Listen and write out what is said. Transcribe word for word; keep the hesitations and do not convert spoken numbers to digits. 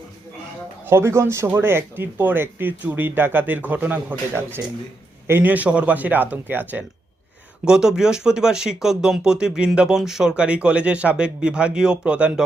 হবিগঞ্জ শহরে একটির পর একটি চুরি ডাকাতির ঘটনা ঘটে যাচ্ছে। এই নিয়ে শহরবাসীরা আতঙ্কে আছেন। গত বৃহস্পতিবার শিক্ষক দম্পতি বৃন্দাবন সরকারি কলেজের সাবেক বিভাগীয় প্রধান।